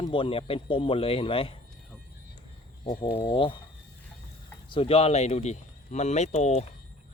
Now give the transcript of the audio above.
บนเนี่ยเป็นปมหมดเลยเห็นไหม โอ้โห สุดยอดเลยดูดิ มันไม่โต